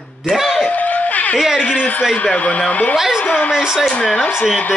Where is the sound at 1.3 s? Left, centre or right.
Centre.